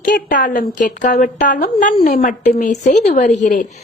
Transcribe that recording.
கேட்டாலும் கேட்காவிட்டாலும் நன்மை மட்டுமே செய்து வருகிறேன்.